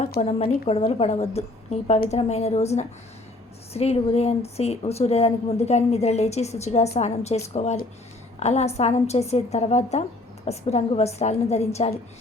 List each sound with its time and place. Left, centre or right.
0.1 s a woman's voice: left